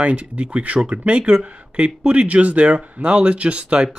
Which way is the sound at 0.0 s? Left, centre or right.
Right.